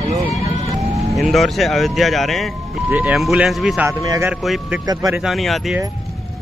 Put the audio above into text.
इंदौर से अयोध्या जा रहे हैं। ये एम्बुलेंस भी साथ में, अगर कोई दिक्कत परेशानी आती है।